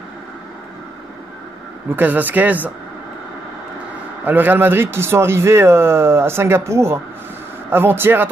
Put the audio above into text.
Lucas Vazquez. Le Real Madrid qui sont arrivés à Singapour avant-hier.